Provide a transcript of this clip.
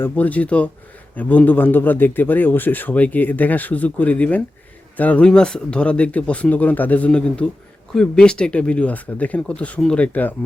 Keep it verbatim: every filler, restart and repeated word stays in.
পরিচিত বন্ধু বান্ধবরা দেখতে পারে, অবশ্যই সবাইকে দেখার সুযোগ করে দিবেন। যারা রুই মাছ ধরা দেখতে পছন্দ করেন তাদের জন্য কিন্তু খুবই বেস্ট একটা ভিডিও আজকে। দেখেন কত সুন্দর একটা।